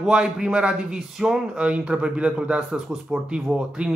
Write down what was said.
Uruguay, Primera División, intră pe biletul de astăzi cu Sportivo.